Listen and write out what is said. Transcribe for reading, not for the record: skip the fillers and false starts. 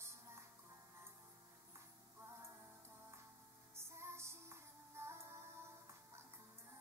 사실은 너만큼은.